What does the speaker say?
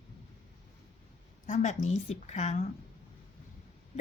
ทำแบบนี้ 10 ครั้ง